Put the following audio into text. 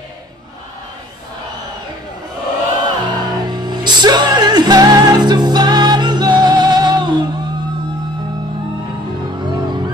Shouldn't have to fight alone.